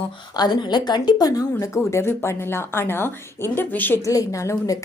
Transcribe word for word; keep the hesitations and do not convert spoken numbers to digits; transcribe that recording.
அதனால கண்டிப்பா நான் உனக்கு உதவி பண்ணலாம். ஆனா இந்த விஷயத்துல என்னால உனக்கு.